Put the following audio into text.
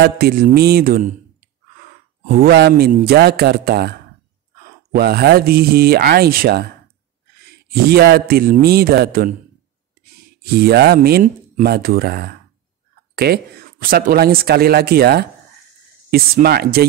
Tilmidun. Huwa min Jakarta. Wa hadhihi Aisyah. Hiya tilmidatun. Hiya min Madura. Oke, Ustadz ulangi sekali lagi ya. Isma'